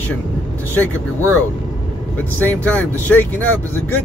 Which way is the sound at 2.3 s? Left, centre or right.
Centre.